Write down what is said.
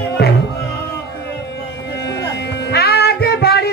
আজ বাড়ি।